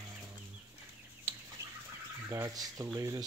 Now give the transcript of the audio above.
That's the latest.